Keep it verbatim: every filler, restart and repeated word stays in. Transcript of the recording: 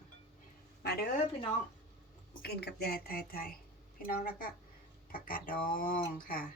มาเด้อพี่น้อง กินกับยายไทยๆพี่น้องแล้วก็ ผักกาดดองค่ะ